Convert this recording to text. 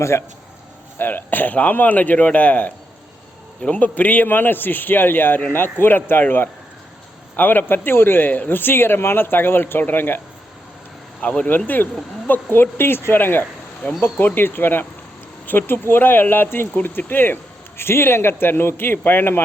ராமானுஜரோட ரொம்ப பிரியமான சிஷ்யால் யாருன்னா கூரத்தாழ்வார். அவரை பற்றி ஒரு ருசிகரமான தகவல் சொல்கிறேங்க. அவர் ரொம்ப கோட்டீஸ்வரங்க, ரொம்ப கோட்டீஸ்வரன். சொத்து பூரா எல்லாத்தையும் கொடுத்துட்டு ஸ்ரீரங்கத்தை நோக்கி பயணமான.